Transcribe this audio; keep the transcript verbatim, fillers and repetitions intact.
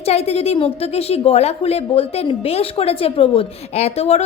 চাইতে যদি মুক্তকেশী গলা খুলে বলতেন, বেশ করেছে প্রবোধ, এত বড়।